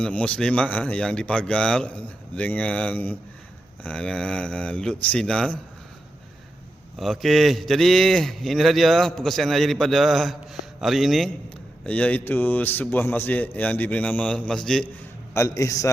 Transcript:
Muslimah yang dipagar dengan Lutsina. Okey, jadi inilah dia perkongsian saya pada hari ini, iaitu sebuah masjid yang diberi nama Masjid Al-Ihsan.